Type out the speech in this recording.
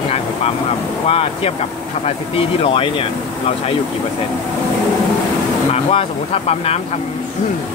งานของปั๊มครับว่าเทียบกับ capacity ที่100เนี่ยเราใช้อยู่กี่เปอร์เซ็นต์ หมายความว่าสมมุติถ้าปั๊มน้ำทำ